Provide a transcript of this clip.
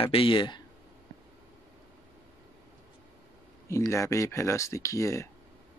این لبه پلاستیکی.